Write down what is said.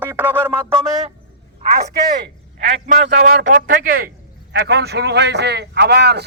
বিপ্লবের মাধ্যমে আজকে এক মাস যাওয়ার পর থেকে এখন শুরু হয়েছে আবার।